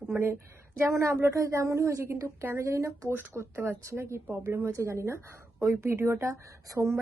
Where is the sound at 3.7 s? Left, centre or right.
Right.